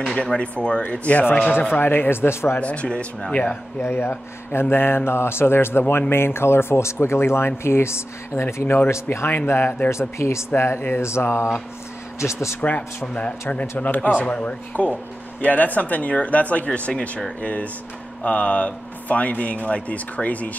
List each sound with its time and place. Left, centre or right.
0.2 s speech: centre
1.7 s speech: left
2.6 s speech: left
3.8 s speech: left
9.5 s speech: left
9.8 s speech: left
10.6 s speech: left
11.0 s speech: left
12.5 s speech: left